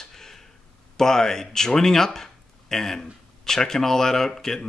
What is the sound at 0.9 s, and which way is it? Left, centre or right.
Speech, centre.